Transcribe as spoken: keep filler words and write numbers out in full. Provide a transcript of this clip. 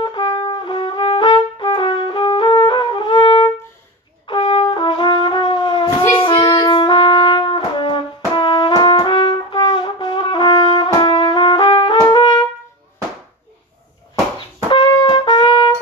Tissues!